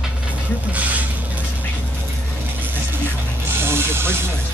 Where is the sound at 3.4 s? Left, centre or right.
Right.